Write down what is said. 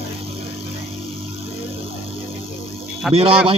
Mirabai.